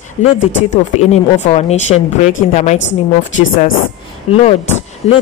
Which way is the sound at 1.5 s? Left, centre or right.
Left.